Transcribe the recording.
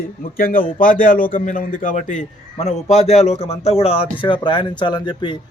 ముఖ్యంగా ఉపాధ్యాయ లోకం మీద ఉంది కాబట్టి మన ఉపాధ్యాయ లోకం అంతా కూడా ఆ దిశగా ప్రయాణించాలని చెప్పి.